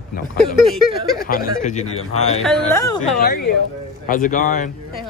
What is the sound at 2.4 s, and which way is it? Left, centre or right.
Speech, centre.